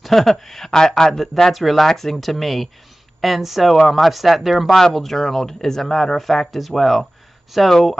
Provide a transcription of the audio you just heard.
That's relaxing to me. And so I've sat there and Bible journaled, as a matter of fact, as well. So.